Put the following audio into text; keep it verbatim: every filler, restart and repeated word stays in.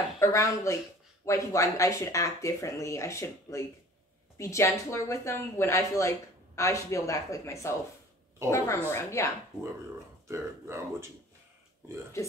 Around like white people, I, I should act differently. I should like be gentler with them when I feel like I should be able to act like myself. Whoever I'm around, yeah. Whoever you're around. Fair. I'm with you. Yeah. Just.